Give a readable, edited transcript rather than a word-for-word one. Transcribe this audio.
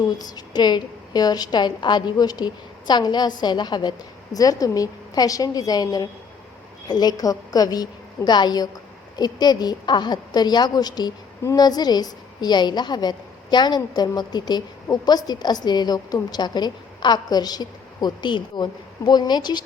Shoes, trend, hairstyle आदी गोष्टी चांगल्या असायला हव्यात. जर तुम्ही फॅशन डिझायनर, लेखक, कवी, गायक इत्यादी आहात तर या गोष्टी नजरेस यायला हव्यात. त्यानंतर मग तिथे उपस्थित असलेले लोक तुमच्याकडे आकर्षित होतील. 2. बोलण्याची.